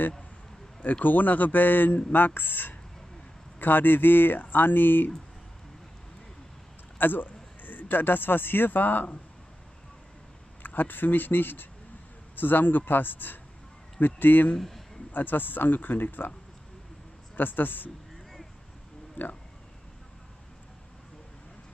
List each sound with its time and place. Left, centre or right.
1.0 s speech: left
7.0 s speech: left
10.6 s speech: left
17.4 s speech: left
19.2 s speech: left